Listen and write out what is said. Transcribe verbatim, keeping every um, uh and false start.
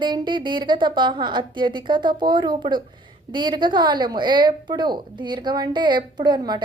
ఏంటి? దీర్ఘతపః అత్యధిక తపోరూపుడు. దీర్ఘకాలము ఎప్పుడు, దీర్ఘం అంటే ఎప్పుడు అనమాట.